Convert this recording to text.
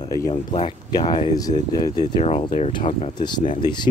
young black guys. They're all there talking about this and that. They seem